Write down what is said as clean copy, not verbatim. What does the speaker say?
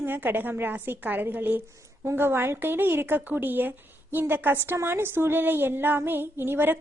கடகம் ராசிக்காரர்களே, உங்க வாழ்க்கையில இருக்கக்கூடிய இந்த கஷ்டமான சூழ்நிலை எல்லாமே இனி வர.